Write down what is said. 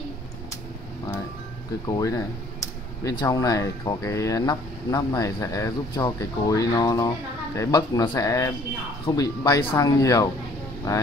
Đấy, cái cối này bên trong này có cái nắp, nắp này sẽ giúp cho cái cối nó cái bấc nó sẽ không bị bay xăng nhiều. Đấy.